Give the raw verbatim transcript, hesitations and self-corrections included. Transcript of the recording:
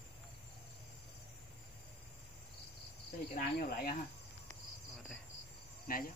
Cái đá nhau lại hả? Nè chứ.